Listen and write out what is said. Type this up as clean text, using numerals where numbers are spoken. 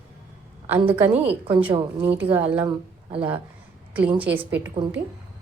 అందుకని కొంచెం నీట్గా అల్లం అలా క్లీన్ చేసి పెట్టుకుంటే.